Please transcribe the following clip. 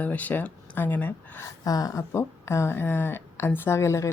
പക്ഷേ അങ്ങനെ അപ്പോൾ അൻസാർ ഗാലറി.